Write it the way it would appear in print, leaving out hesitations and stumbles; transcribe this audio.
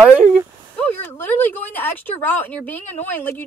No, you're literally going the extra route and you're being annoying. You